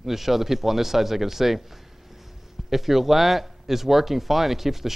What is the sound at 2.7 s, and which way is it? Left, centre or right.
Speech, centre.